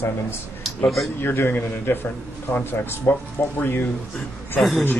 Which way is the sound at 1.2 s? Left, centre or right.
Left.